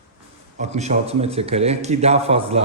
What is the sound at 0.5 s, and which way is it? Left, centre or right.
A man's voice, centre.